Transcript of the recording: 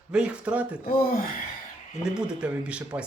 Ви їх втратите і не будете ви більше.